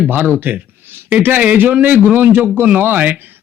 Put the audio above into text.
ভারতের। এটা এজন্যই গ্রহণযোগ্য নয়।